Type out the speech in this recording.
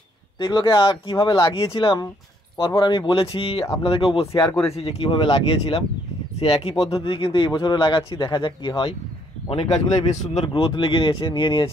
তো এগুলোকে কীভাবে লাগিয়েছিলাম পরপর আমি বলেছি, আপনাদেরকেও শেয়ার করেছি যে কীভাবে লাগিয়েছিলাম। সে একই পদ্ধতিতে কিন্তু এই বছরও লাগাচ্ছি, দেখা যাক কী হয়। অনেক গাছগুলোই বেশ সুন্দর গ্রোথ লেগে নিয়েছে, নিয়ে নিয়েছে।